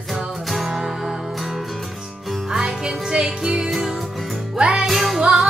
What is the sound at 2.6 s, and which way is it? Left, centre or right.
Music, right.